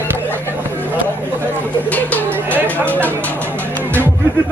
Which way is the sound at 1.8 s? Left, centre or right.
Left.